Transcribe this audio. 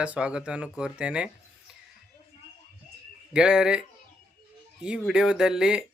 ಸ್ವಾಗತವನ್ನು ಕೋರ್ತೇನೆ. ಗೆಳೆಯರೇ, ಈ ವಿಡಿಯೋದಲ್ಲಿ.